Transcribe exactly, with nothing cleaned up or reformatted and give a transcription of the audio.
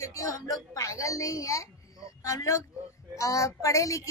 क्योंकि हम लोग पागल नहीं है, हम लोग पढ़े लिखे।